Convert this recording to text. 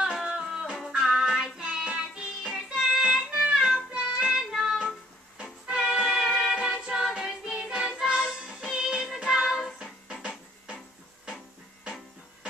Eyes and ears and mouth and nose. Head and shoulders, knees and toes, knees and toes.